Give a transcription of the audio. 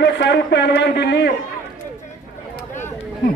Shahrukh Pahalwan Delhi.